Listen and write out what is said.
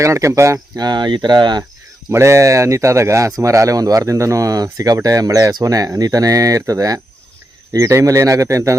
ನೋಡ್ಕೆಂಪ, ಈ ಥರ ಮಳೆ ಅನೀತಾದಾಗ ಸುಮಾರು ಆಲೆ ಒಂದು ವಾರದಿಂದನೂ ಸಿಕ್ಕಾಪಟ್ಟೆ ಮಳೆ ಸೋನೆ ಅನೀತಾನೇ ಇರ್ತದೆ. ಈ ಟೈಮಲ್ಲಿ ಏನಾಗುತ್ತೆ ಅಂತಂದರೆ.